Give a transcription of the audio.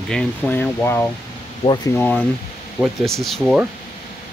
Game plan while working on what this is for.